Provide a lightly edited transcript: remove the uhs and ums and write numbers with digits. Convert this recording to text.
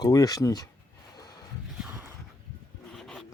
Колишній.